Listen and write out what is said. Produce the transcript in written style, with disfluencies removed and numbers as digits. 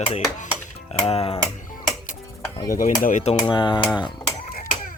Kasi gagawin daw itong.